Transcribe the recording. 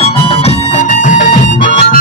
(no speech)